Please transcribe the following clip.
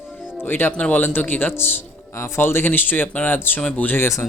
তো এটা আপনার বলেন তো কী গাছ? ফল দেখে নিশ্চয়ই আপনারা এত সময় বুঝে গেছেন।